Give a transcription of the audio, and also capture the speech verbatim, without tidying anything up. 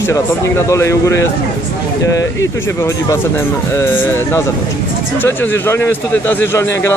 Ratownik na dole i u góry jest. E, I tu się wychodzi basenem e, na zewnątrz. Trzecią zjeżdżalnią jest tutaj ta zjeżdżalnia.